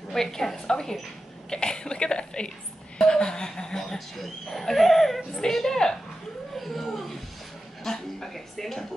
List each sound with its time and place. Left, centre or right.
0.1 s a woman's voice: centre
6.5 s a sound: centre
7.8 s speech: centre